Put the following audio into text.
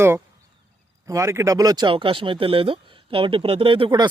వారికి డబ్బులు వచ్చే అవకాశం అయితే లేదు. కాబట్టి ప్రతి రైతు కూడా.